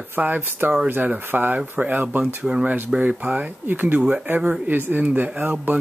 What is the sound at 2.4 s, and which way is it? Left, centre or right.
Speech, centre.